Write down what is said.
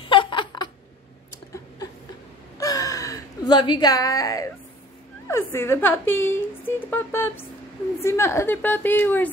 Love you guys. I see the puppy. See the pup-pups. See my other puppy. Where's